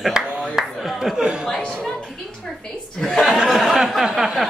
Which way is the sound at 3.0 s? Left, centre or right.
Centre.